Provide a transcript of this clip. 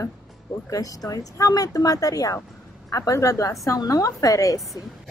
Por questões realmente do material. A pós-graduação não oferece.